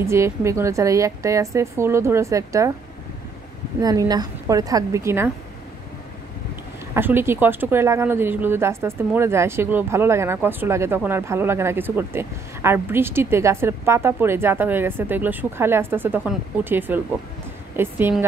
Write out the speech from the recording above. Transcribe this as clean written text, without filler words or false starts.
যে বেগুনের চারা এই একটাই আছে, ফুলও ধরেছে একটা, জানি না পরে থাকবে কি না। আসলে কি কষ্ট করে লাগানো জিনিসগুলো যদি আস্তে আস্তে মরে যায় সেগুলো ভালো লাগে না, কষ্ট লাগে, তখন আর ভালো লাগে না কিছু করতে। আর বৃষ্টিতে গাছের পাতা পড়ে যাতা হয়ে গেছে, তো এগুলো শুকালে আস্তে আস্তে তখন উঠিয়ে ফেলবো। এই সিম।